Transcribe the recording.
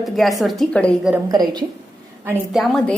गॅसवरती कढई गरम करायची आणि त्यामध्ये.